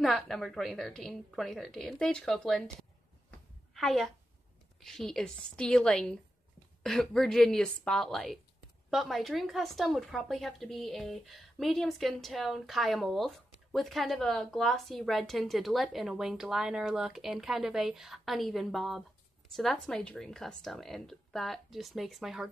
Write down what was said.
Not number 2013, 2013. Sage Copeland. Hiya. She is stealing Virginia's spotlight. But my dream custom would probably have to be a medium skin tone Kaya mold with kind of a glossy red tinted lip and a winged liner look and kind of a uneven bob. So that's my dream custom, and that just makes my heart